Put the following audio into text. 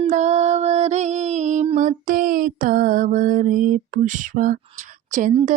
ತಾವರೆ ಮತ್ತೆ ತಾವರೆ ಪುಷ್ಪ ಚಂದ.